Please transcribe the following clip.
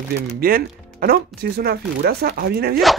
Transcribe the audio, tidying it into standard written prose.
Bien, bien. Ah, no, sí es una figuraza. Ah, viene abierta.